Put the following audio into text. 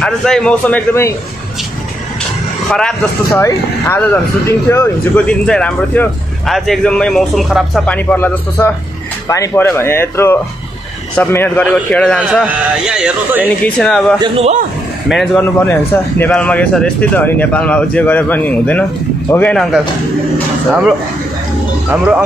आज चाहिँ मौसम एकदमै खराब जस्तो छ है। आज झन् सुटिङ थियो, हिजोको दिन चाहिँ राम्रो थियो। आज चाहिँ एकदमै मौसम खराब छ, पानी पर्ला जस्तो छ। पानी पर्यो भने यत्रो सब मेहनत गरेको खेर जान्छ। यहाँ हेर्नु त, त्यहाँदेखि केही छैन, अब देख्नुभयो म्यानेज गर्नुपर्ने हुन्छ। नेपालमा के छ यस्तै त हो नि, नेपालमा अब जे गरे पनि हुँदैन, हो कि होइन अङ्कल? हाम्रो।